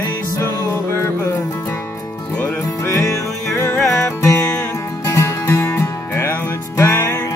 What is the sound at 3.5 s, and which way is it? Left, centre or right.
Music, left.